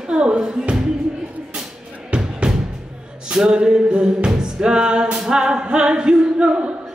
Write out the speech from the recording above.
Our feet. Sun in the sky, you know.